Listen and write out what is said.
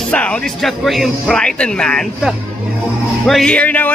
Sound is just for enlightenment. We're here now.